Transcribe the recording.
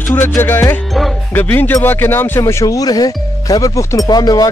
खूबसूरत जगह है, गबीन जबा के नाम से मशहूर है, खैबर पख्तूनख्वा में।